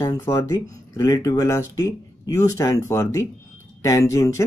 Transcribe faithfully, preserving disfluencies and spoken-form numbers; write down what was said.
Stand for the relative velocity, U stand for the tangential.